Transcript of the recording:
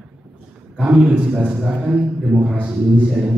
Kami mencita-citakan demokrasi Indonesia yang